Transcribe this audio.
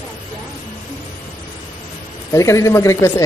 Pwede ka rin mag-request.